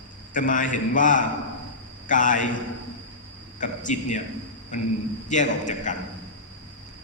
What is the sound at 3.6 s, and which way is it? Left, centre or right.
A man's voice, left.